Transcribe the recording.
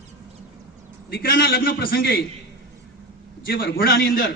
દીકરાના લગ્ન પ્રસંગે જે વરઘોડાની અંદર.